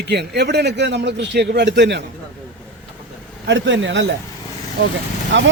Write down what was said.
എവിടെയാണ് നമ്മുടെ കൃഷിയൊക്കെ? ഇവിടെ അടുത്ത് തന്നെയാണോ? അടുത്ത് തന്നെയാണല്ലേ? ഓക്കെ. അപ്പോൾ.